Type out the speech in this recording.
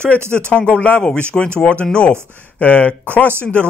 Created a tongue of lava which going toward the north, crossing the